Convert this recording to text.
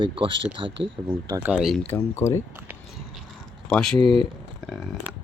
কষ্টে থাকে এবং টাকা ইনকাম করে। পাশে।